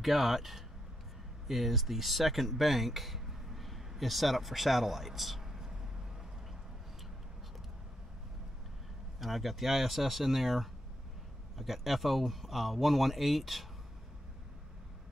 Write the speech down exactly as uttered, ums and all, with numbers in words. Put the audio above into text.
Got is the second bank is set up for satellites. And I've got the I S S in there. I've got F O one one eight.